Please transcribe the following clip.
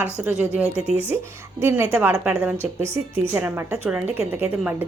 మరుసటి రోజు ఉదయం అయితే తీసి దీన్ని అయితే వాడపెడదామని చెప్పేసి తీసారనమాట. చూడండి కిందకైతే మడ్డి.